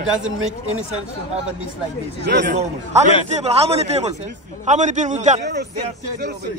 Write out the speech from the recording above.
It doesn't make any sense to have a list like this. It's not normal. How many people? How many people? How many people we got? There are 30 over here.